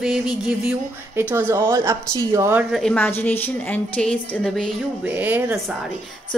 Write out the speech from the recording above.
Way we give you, it was all up to your imagination and taste in the way you wear a saree. So